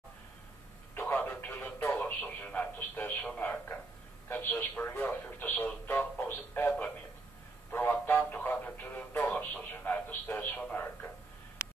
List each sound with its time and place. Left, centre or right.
0.9 s radio: left
2.0 s radio: centre